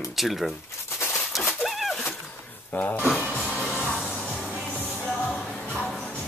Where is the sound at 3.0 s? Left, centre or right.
Centre.